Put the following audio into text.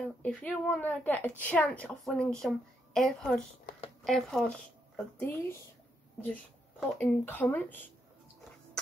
If you want to get a chance of winning some AirPods of these, just put in comments.